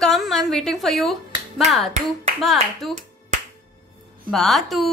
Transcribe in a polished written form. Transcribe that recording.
Come, I'm waiting for you. Batu, Batu, Batu.